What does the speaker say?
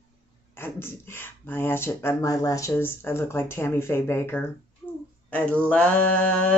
My lashes, I look like Tammy Faye Bakker. I love